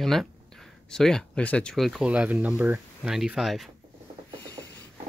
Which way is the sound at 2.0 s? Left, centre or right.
Right.